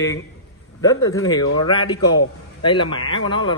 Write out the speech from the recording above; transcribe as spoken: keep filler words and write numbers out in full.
Đến từ thương hiệu Radical. Đây là mã của nó là.